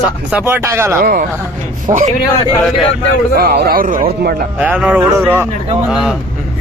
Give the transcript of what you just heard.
Support ಆಗಲ್ಲ. ಅವ್ರದ್ದು ಮಾಡ್ಲಾ. ಯಾರು ನೋಡಿ ಹುಡುಗರು.